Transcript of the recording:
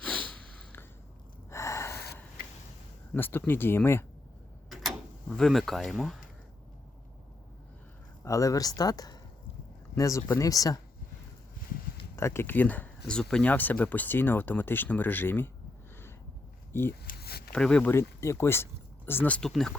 Наступні дії ми вимикаємо, але верстат не зупинився так, як він зупинявся би постійно в автоматичному режимі. І при виборі якоїсь з наступних